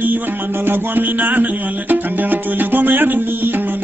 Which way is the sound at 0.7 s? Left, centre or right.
Right.